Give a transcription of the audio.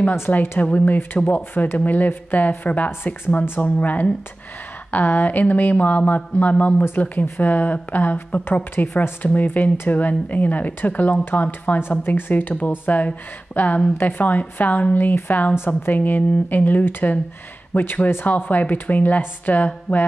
Months later, we moved to Watford and we lived there for about 6 months on rent. In the meanwhile, my mum was looking for a property for us to move into, and you know, it took a long time to find something suitable. So they finally found something in Luton, which was halfway between Leicester, where